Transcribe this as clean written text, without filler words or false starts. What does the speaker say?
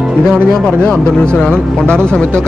ഇതാണ് ഞാൻ പറഞ്ഞത് അന്തോണി ഉണ്ടായിരുന്ന സമയത്ത്.